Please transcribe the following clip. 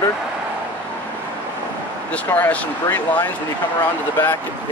This car has some great lines when you come around to the back.